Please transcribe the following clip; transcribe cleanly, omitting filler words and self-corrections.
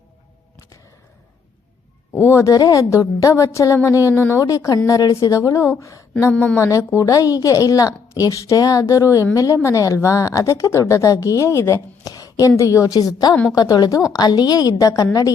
ಹೋದರೆ ದೊಡ್ಡ ಬಚ್ಚಲ ಮನೆಯನ್ನು ನೋಡಿ ಕಣ್ಣರಳಿಸಿದವಳು, ನಮ್ಮ ಮನೆ ಕೂಡ ಹೀಗೆ ಇಲ್ಲ, ಎಷ್ಟೇ ಆದರೂ MLA ಮನೆ ಅಲ್ವಾ, ಅದಕ್ಕೆ ದೊಡ್ಡದಾಗಿಯೇ ಇದೆ ಎಂದು ಯೋಚಿಸುತ್ತಾ ಮುಖ ತೊಳೆದು ಅಲ್ಲಿಯೇ ಇದ್ದ ಕನ್ನಡಿ.